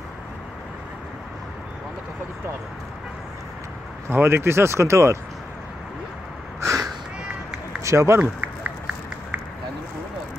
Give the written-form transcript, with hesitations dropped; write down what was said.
Şu anda kafa gitti abi. Hava diktiyse sıkıntı var. Bir şey yapar mı? Kendini korur da.